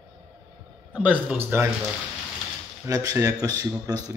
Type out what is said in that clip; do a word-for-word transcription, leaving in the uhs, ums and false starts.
No bez dwóch zdań, no. Lepszej jakości po prostu.